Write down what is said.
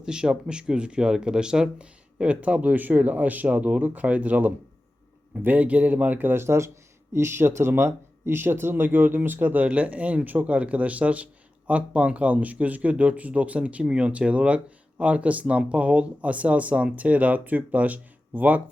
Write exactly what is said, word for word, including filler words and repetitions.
Satış yapmış gözüküyor arkadaşlar. Evet, tabloyu şöyle aşağı doğru kaydıralım. Ve gelelim arkadaşlar iş yatırıma. İş yatırımda gördüğümüz kadarıyla en çok arkadaşlar Akbank almış gözüküyor. dört yüz doksan iki milyon T L olarak. Arkasından Pahol, Aselsan, Tera, Tüpraş, Vakfı.